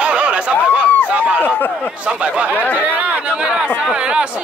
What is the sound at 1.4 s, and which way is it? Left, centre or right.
Speech, left.